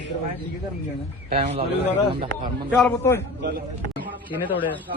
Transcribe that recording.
ٹائم لگ گیا ہرمن دا۔ چل پت اوئے۔ کیہنے توڑیا؟